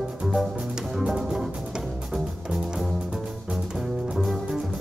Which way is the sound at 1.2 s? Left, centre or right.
Centre.